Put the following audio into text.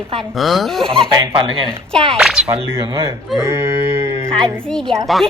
ฟัน เอามาแปรงฟันหรือไงเนี่ย ใช่ ฟันเหลืองเลยเออ ขายอยู่ซี่เดียว